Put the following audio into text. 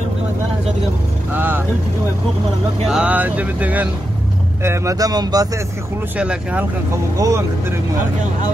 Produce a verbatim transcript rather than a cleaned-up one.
Ah. Ah, jawi degan. Eh, maadaama Mombasa iska kulusha, laakiin halkan qabow qabow aan ka dareemaya.